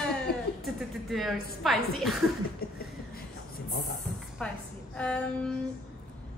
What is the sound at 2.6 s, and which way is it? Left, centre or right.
Speech, left.